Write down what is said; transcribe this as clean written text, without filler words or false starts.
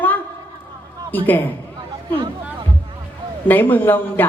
วะ อีแก่ ไหนมึงลองด่า